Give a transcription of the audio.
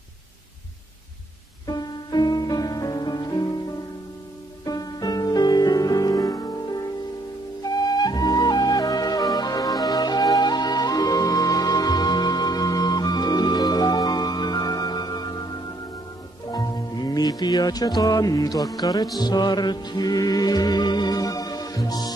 Mi piace tanto accarezzarti.